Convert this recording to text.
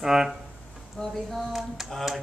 Aye. Bobby Hahn. Aye.